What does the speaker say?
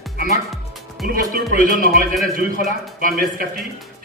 আমাক কোনো বস্তুৰ প্ৰয়োজন নহয়, যেনে জুইশলা বা মেচ কাঠি।